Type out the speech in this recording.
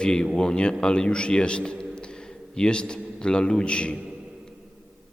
W jej łonie, ale już jest. Jest dla ludzi.